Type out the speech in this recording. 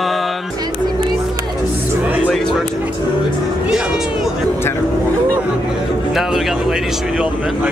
Ladies first. Yeah, it looks cool. Tenor. Now that we got the ladies, should we do all the men?